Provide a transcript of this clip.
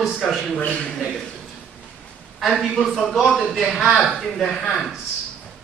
Discussion went negative. And people forgot that they have in their hands.